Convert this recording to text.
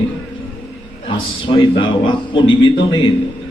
আশ্রয় দাও, আত্মনিবেদনের।